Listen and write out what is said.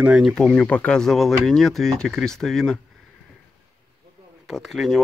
Я не помню, показывал или нет. Видите, крестовина подклинивала.